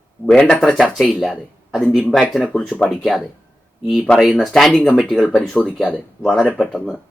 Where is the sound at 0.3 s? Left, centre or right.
Centre.